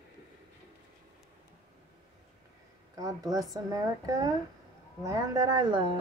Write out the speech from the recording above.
God bless America, land that I love.